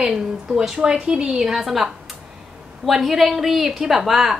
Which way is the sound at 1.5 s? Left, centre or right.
Centre.